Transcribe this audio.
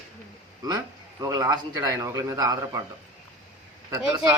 అమ్మా, ఒకళ్ళు ఆశించాడు ఆయన, ఒకరి మీద ఆధారపడ్డం. పెద్దల.